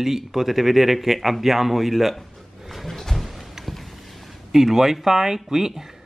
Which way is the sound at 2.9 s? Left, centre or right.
Centre.